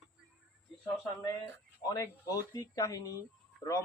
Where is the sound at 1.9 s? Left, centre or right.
Left.